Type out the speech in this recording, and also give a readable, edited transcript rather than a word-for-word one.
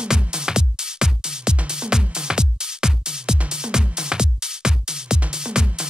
(no speech)